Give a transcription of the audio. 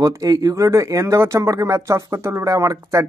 এই ইউক্লিডীয় এন জগৎ সম্পর্কে ম্যাথ সলভ করতে হলে আমার 4।